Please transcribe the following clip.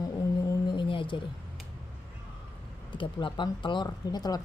Unyu-unyu ini aja deh. 38 telur, ini telur.